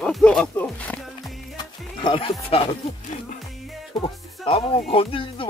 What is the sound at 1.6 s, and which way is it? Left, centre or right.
Music, left.